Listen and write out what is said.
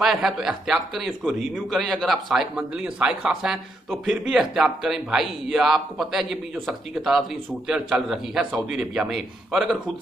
है तो एहतियात करें, इसको रीन्यू करें। अगर आप साइक मंजिली या साइक खास हैं तो फिर भी एहतियात करें भाई। ये आपको पता है ये भी जो सख्ती के ताज़ा तरीन सूरत चल रही है सऊदी अरेबिया में, और अगर खुद।